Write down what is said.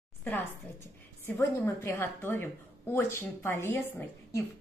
Здравствуйте! Сегодня мы приготовим очень полезный и